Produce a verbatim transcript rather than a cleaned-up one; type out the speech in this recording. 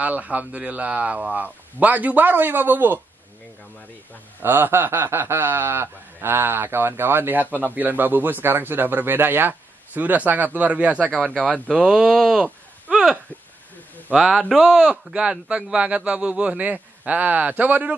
Alhamdulillah. Wow. Baju baru ya Pak Bubuh. Kamari pan. Nah, kawan-kawan lihat penampilan Pak Bubuh sekarang sudah berbeda ya. Sudah sangat luar biasa kawan-kawan tuh. Uh. Waduh, ganteng banget Pak Bubuh nih. Ah, coba duduk.